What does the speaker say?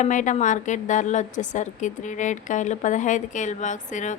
టమాటా market ధరలు వచ్చేసరికి 3 rate కాయలు 15 కేజీల బాక్స్ 20.